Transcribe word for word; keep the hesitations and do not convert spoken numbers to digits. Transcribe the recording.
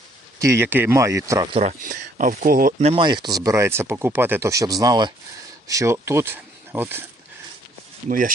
Ті, які мають трактора. А в кого немає, хто збирається покупати, то щоб знали, що тут, от, ну я.